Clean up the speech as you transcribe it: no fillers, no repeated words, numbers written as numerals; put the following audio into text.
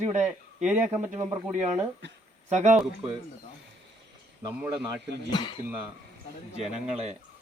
Area committee member കൂടിയാണ് സഖാവ്. വകുപ്പ് നമ്മുടെ നാട്ടിൽ ജീവിക്കുന്ന ജനങ്ങളെ.